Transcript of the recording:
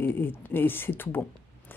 Et c'est tout bon.